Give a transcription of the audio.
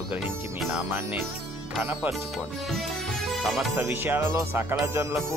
గ్రహించి మీ నామాన్ని ఘనపరుచుకోండి. సమస్త విషయాలలో సకల జనులకు.